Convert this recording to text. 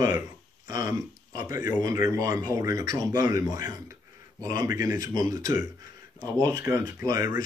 Hello. I bet you're wondering why I'm holding a trombone in my hand. Well, I'm beginning to wonder too. I was going to play originally.